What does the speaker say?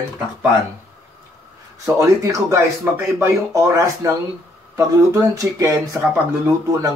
Takpan. So ulitin ko guys, magkaiba yung oras ng pagluluto ng chicken sa pagluluto ng